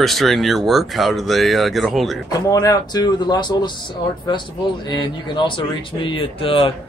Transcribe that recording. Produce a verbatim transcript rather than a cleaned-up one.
Interested in your work, how do they uh, get a hold of you? Come on out to the Las Olas Art Festival, and you can also reach me at uh,